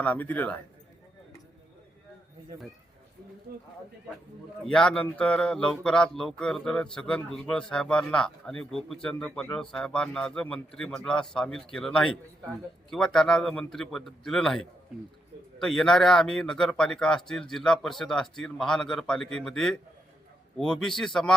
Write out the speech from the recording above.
आम्ही दिलेला आहे. यानंतर लवकरात लवकर जर छगन भुजबळ साहेबांना आणि गोपीचंद पडळ साहेबांना जर मंत्रिमंडळात सामील केलं नाही किंवा त्यांना जर मंत्रिपद दिलं नाही, तर येणाऱ्या आम्ही नगरपालिका असतील, जिल्हा परिषद असतील, महानगरपालिकेमध्ये ओबीसी समाज.